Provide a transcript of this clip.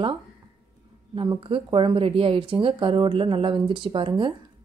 நமக்கு குழம்பு ரெடி ஆயிடுச்சுங்க. கருவாடில் நல்லா வெந்துருச்சு பாருங்கள்.